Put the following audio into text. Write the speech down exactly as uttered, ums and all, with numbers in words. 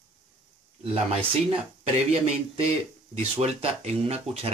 La maicena previamente disuelta en una cucharada.